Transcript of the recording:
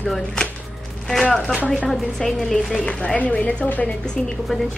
Doon. Pero, papakita ko din sa inyo later iba. Anyway, let's open it kasi hindi ko pa din siya